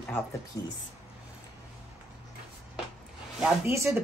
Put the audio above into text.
Out the piece. Now these are the